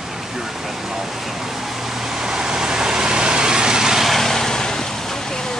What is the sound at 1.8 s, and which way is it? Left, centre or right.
Vehicle, centre.